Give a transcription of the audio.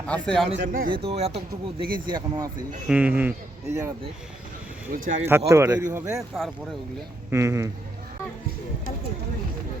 আছে, আমি যেহেতু এতটুকু দেখেছি এখনো আছে। হুম হুম এই জায়গাতে বলছে আগে ঘর থাকতে পারে। তৈরি হবে, তারপরে ওগুলো। হুম হুম।